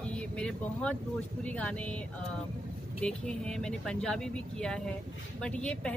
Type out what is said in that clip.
कि मेरे बहुत भोजपुरी गाने देखे हैं, मैंने पंजाबी भी किया है, बट ये पहला।